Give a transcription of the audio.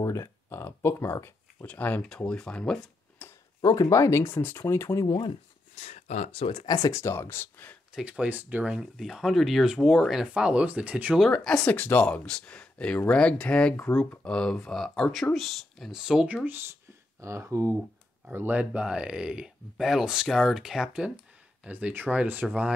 Bookmark, which I am totally fine with. Broken binding since 2021. So it's Essex Dogs. It takes place during the 100 Years' War, and it follows the titular Essex Dogs, a ragtag group of archers and soldiers who are led by a battle-scarred captain as they try to survive.